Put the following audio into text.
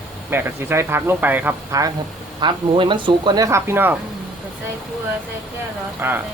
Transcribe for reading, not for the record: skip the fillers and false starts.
แม่ก็สิใส่ผักลงไปครับผัดหมูให้มันสุกก่อนนะครับพี่น้อง ก็ใส่ถั่วใส่แครอท ใส่